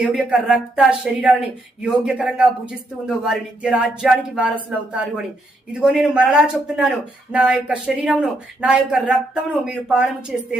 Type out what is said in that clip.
దేవుడి యొక్క రక్త శరీరాన్ని యోగ్యకరంగా భుజిస్తూ ఉందో వారు నిత్య రాజ్యానికి వారసులు అవుతారు అని. ఇదిగో నేను మరలా చెప్తున్నాను, నా యొక్క శరీరమును, నా యొక్క రక్తమును మీరు పానము చేస్తే.